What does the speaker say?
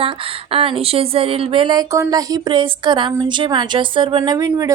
आणि शेजारील bell आयकॉनलाही press करा, म्हणजे माझ्या सर्व नवीन व्हिडिओ.